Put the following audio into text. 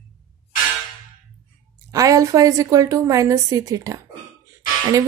I alpha is equal to minus C theta आणि.